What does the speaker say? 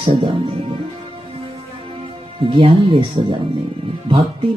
सजाउने, ज्ञानले सजाउने, भक्ति।